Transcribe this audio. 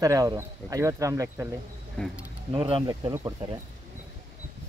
ಅವರು 50 ಗ್ರಾಮ್ ಲೆಕ್ಕದಲ್ಲಿ, 100 ಗ್ರಾಮ್ ಲೆಕ್ಕದಲ್ಲೂ ಕೊಡ್ತಾರೆ.